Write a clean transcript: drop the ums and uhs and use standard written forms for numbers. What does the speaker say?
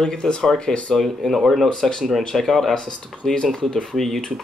To get this hard case though, in the order notes section during checkout, ask us to please include the free YouTube